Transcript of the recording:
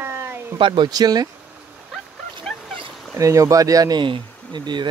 Empat bocil nih. Ini nyoba dia nih. Ini di.